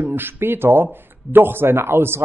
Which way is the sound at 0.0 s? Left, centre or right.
Right.